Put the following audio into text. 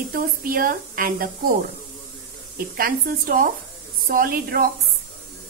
Lithosphere and the core. It consists of solid rocks.